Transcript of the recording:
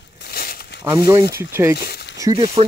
I'm going to take two different